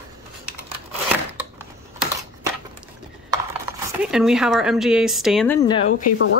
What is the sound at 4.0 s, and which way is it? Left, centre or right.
Speech, centre.